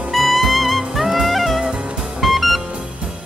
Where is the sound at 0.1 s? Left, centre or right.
Centre.